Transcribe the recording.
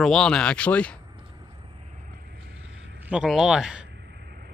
For a while now, actually. Not gonna lie.